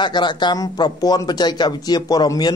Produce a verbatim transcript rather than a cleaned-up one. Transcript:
ក្ខរកម្មប្រព័ន្ធបច្ចេកវិទ្យាព័ត៌មាន។